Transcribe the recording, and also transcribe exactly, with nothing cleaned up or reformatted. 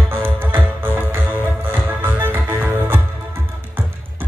(no speech)